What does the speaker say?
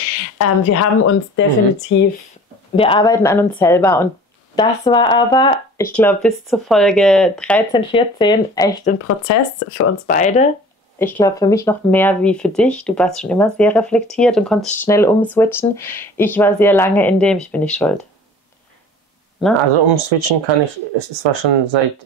Wir haben uns definitiv, wir arbeiten an uns selber und das war aber, ich glaube, bis zur Folge 13, 14 echt ein Prozess für uns beide. Ich glaube, für mich noch mehr wie für dich. Du warst schon immer sehr reflektiert und konntest schnell umswitchen. Ich war sehr lange in dem, ich bin nicht schuld. Ne? Also umswitchen kann ich, es war schon seit